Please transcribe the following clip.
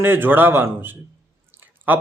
જોડાવાનું છે.